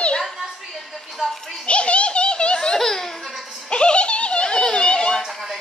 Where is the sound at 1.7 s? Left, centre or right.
Left.